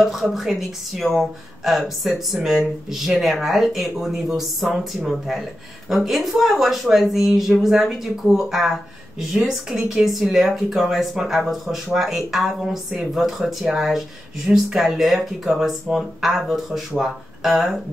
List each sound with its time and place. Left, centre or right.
0.0 s a woman's voice: centre